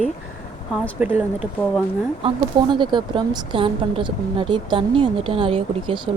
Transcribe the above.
Hospital வந்துட்டு போவாங்க. அங்கே போனதுக்கப்புறம் ஸ்கேன் பண்ணுறதுக்கு முன்னாடி தண்ணி வந்துட்டு நிறைய குடிக்க.